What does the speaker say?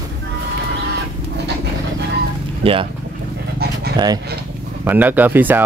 Dạ. Đây, mảnh đất ở phía sau.